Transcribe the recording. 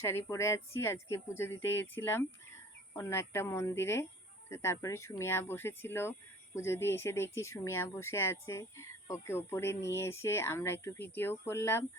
শাড়ি পরে আছি। আজকে পুজো দিতে গেছিলাম অন্য একটা মন্দিরে। তো তারপরে সুমিয়া বসেছিল, পুজো দিয়ে এসে দেখছি সুমিয়া বসে আছে। ওকে ওপরে নিয়ে এসে আমরা একটু ভিডিও করলাম।